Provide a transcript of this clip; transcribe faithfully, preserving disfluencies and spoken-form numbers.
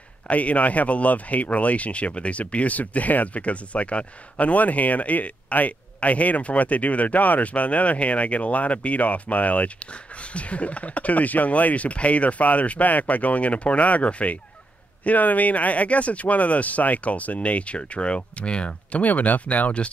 I, you know, I have a love-hate relationship with these abusive dads because it's like on, on one hand, I, I, I hate them for what they do with their daughters, but on the other hand, I get a lot of beat-off mileage to, to these young ladies who pay their fathers back by going into pornography. You know what I mean? I, I guess it's one of those cycles in nature, Drew. Yeah. Don't we have enough now just